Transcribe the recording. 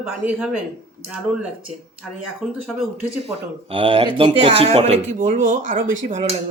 বানিয়ে খাবেন, দারুণ লাগছে। আর এখন তো সবে উঠেছে পটল, হ্যাঁ, একদম কচি পটল। মানে কি বলবো, আরো বেশি ভালো লাগবে।